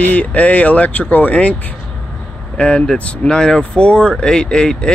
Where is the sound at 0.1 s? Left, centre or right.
Left.